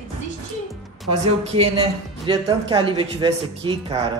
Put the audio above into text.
Desistir. Fazer o quê, né? Queria tanto que a Lívia estivesse aqui, cara.